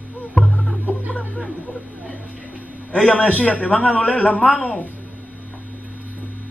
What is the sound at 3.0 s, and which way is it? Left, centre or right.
Speech, left.